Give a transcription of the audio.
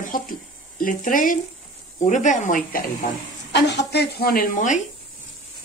نحط لترين وربع مي تقريبا. أنا حطيت هون المي.